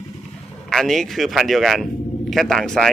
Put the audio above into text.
อันนี้คือพันธุ์เดียวกันแค่ต่างไซส์